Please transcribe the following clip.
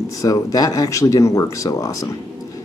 So that actually didn't work so awesome.